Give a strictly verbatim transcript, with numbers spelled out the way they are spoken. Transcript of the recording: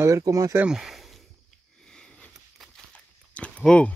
A ver cómo hacemos. Oh.